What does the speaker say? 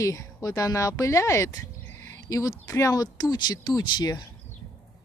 Вот она опыляет, и вот прям вот тучи-тучи.